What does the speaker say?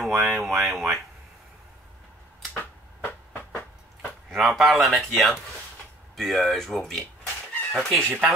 Ouais. J'en parle à ma cliente, puis je vous reviens. OK, j'ai parlé.